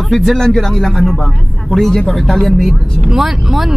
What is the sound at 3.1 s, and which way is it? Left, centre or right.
Speech, centre.